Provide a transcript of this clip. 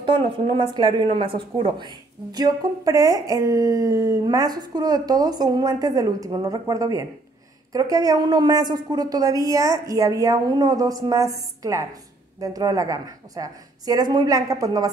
Tonos, uno más claro y uno más oscuro. Yo compré el más oscuro de todos o uno antes del último, no recuerdo bien. Creo que había uno más oscuro todavía y había uno o dos más claros dentro de la gama. O sea, si eres muy blanca, pues no vas